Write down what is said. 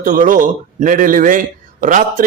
ನಡೆಯಲಿವೆ. ರಾತ್ರಿ.